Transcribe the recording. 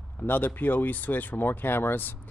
Another PoE switch for more cameras.